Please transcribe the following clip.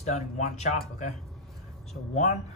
Done in one chop, okay? So one.